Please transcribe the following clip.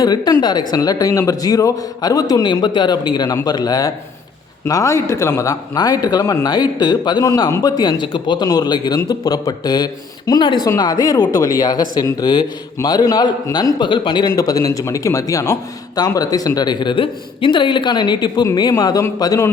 Return டைரக்ஷனில் train number 06186 அப்படிங்கிற நம்பரில் ஞாயிற்றுக்கிழமை தான், ஞாயிற்றுக்கிழமை நைட்டு 11:55க்கு போத்தனூரில் இருந்து புறப்பட்டு முன்னாடி சொன்ன அதே ரூட்டு வழியாக சென்று மறுநாள் நண்பகல் 12:15 மணிக்கு மத்தியானம் தாம்பரத்தை சென்றடைகிறது. இந்த ரயிலுக்கான நீட்டிப்பு மே மாதம் 11.